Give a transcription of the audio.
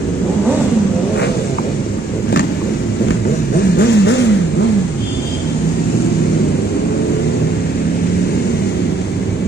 (no speech)